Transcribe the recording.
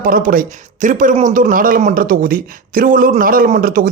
பரப்புரை. திருப்பெரும்புதூர் நாடாளுமன்ற தொகுதி, திருவள்ளூர் நாடாளுமன்ற தொகுதி.